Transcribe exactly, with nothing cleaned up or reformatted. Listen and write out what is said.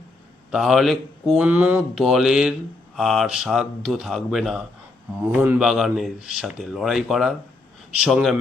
তাহলে কোনো দলের আর সাধ্য থাকবে না মোহনবাগানের সাথে লড়াই করার সঙ্গে।